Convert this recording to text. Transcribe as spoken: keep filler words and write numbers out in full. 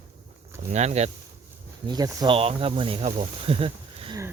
ผลงานก็ มีแค่สองครับมื้อนี้ครับผม